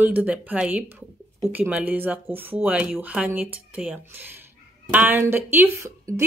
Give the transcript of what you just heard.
The pipe, ukimaliza kufua, you hang it there. And if